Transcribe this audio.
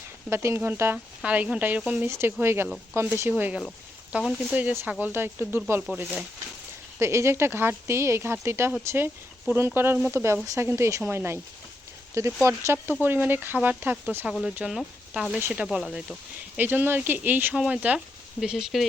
বা 3 ঘন্টা 2.5 ঘন্টা এরকম মিস্টেক হয়ে গেল, কম বেশি হয়ে গেল, তখন কিন্তু এই যে ছাগলটা একটু দুর্বল পড়ে যায়। তো এই যে একটা ঘাটতি, এই ঘাটতিটা হচ্ছে পূরণ করার মতো ব্যবস্থা কিন্তু এই সময় নাই। যদি পর্যাপ্ত পরিমাণে খাবার থাকতো ছাগলের জন্য তাহলে সেটা বলা যেত। এই জন্য আর কি এই সময়টা বিশেষ করে।